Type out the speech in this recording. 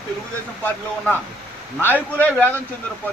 తెలుగుదేశం పార్టీలో ఉన్న నాయకులే వేదన చెందిన.